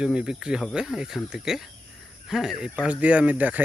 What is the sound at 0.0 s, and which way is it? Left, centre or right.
Speech, centre.